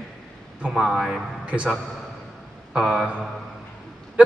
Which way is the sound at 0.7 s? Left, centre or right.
Centre.